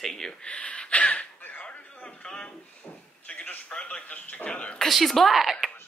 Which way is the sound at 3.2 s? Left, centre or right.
Left.